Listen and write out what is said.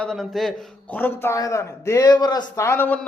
ಇದ್ದಾನಂತೆ, ಕೊರಗ್ತಾ ಇದ್ದಾನೆ. ದೇವರ ಸ್ಥಾನವನ್ನು.